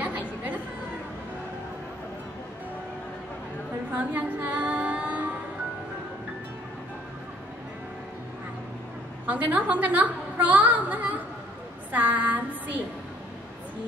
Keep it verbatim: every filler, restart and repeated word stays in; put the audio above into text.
ถ่ายคลิปด้วยนะคะ คนพร้อมยังคะ พร้อมกันเนาะพร้อมกันเนาะพร้อมนะคะ สามสี่